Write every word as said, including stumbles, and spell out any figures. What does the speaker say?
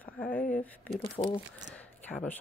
Five beautiful cabochons.